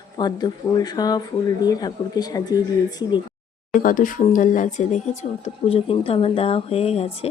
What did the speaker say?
পদ্ম ফুল, সব ফুল দিয়ে ঠাকুরকে সাজিয়ে দিয়েছি। দেখতে কত সুন্দর লাগছে দেখেছো তো? পুজো কিন্তু আমার দেওয়া হয়ে গেছে।